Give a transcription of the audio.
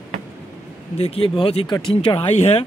देखिए बहुत ही कठिन चढ़ाई है।